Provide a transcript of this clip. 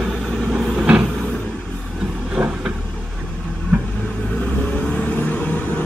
(no speech)